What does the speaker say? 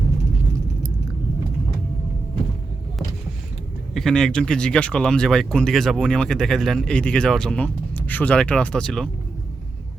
এখানে একজনকে জিজ্ঞাসা করলাম যে ভাই কোন দিকে যাবো, উনি আমাকে দেখা দিলেন এই দিকে যাওয়ার জন্য, সোজা একটা রাস্তা ছিল।